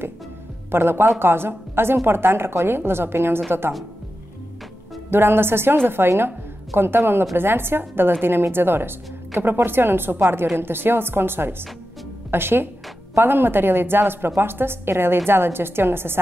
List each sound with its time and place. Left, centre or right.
0.7 s a woman's voice: right
5.1 s a woman's voice: right